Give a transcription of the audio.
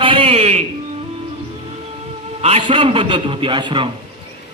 काळी आश्रम पद्धत होती, आश्रम.